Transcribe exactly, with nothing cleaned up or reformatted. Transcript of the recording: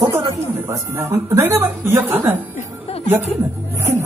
Photo रखी है मेरे पास। नहीं नहीं भाई, यकीन है, यकीन है। यकीन।